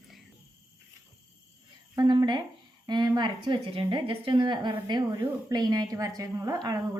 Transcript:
അപ്പം നമ്മുടെ വരച്ച് വെച്ചിട്ടുണ്ട്. ജസ്റ്റ് ഒന്ന് വെറുതെ ഒരു പ്ലെയിനായിട്ട് വരച്ച് വെക്കുമ്പോൾ അളവ്.